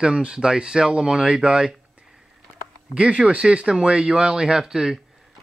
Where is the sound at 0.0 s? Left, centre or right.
Centre.